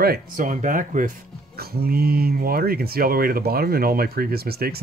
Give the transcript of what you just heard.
Right, so I'm back with clean water. You can see all the way to the bottom and all my previous mistakes.